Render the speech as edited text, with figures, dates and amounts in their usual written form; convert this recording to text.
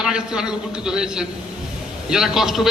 আমার কাছ থেকে অনেক উপকৃত হয়েছেন, যারা কষ্ট।